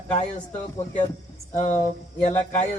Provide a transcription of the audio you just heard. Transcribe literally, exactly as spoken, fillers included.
काय असतं, कोणत्या अं, याला काय.